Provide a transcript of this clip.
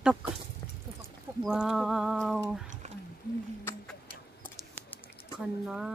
Tok. Wow. Kana.